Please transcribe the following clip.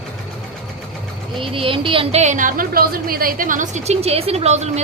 ఇది ఏంటి అంటే నార్మల్ బ్లౌజుల మీద అయితే మనం స్టిచ్చింగ్ చేసిన బ్లౌజుల మీద.